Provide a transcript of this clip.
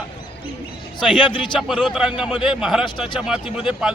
सह्याद्रीच्या पर्वतरांगामध्ये, महाराष्ट्राच्या मातीमध्ये.